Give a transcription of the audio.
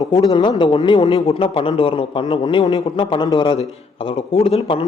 கூடுதல்னா இந்த ஒன்றையும் ஒன்றையும் கூட்டினா 12 வரணும். ஒன்றையும் ஒன்றையும் கூட்டினா 12 வராது. அதோட கூடுதல் 12.